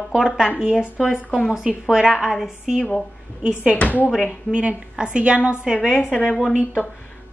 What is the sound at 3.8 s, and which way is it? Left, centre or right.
Speech, left.